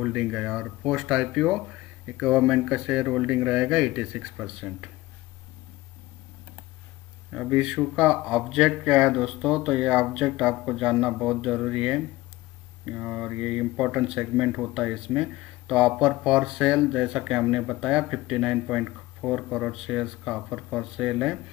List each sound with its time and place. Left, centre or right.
0.3 s speech: centre
7.3 s speech: centre
9.1 s speech: centre